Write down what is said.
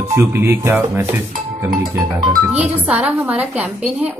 बच्चियों के लिए क्या मैसेज कन्वे किया जाएगा? ये जो सारा हमारा कैंपेन है।